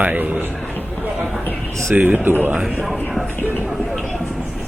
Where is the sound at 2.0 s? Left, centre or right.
Right.